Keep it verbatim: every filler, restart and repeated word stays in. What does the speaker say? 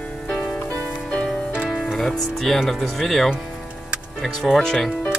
And that's the end of this video. Thanks for watching.